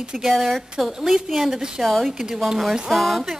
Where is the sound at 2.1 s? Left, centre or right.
Centre.